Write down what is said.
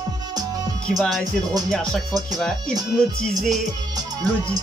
Qui va essayer de revenir à chaque fois, qui va hypnotiser l'auditeur.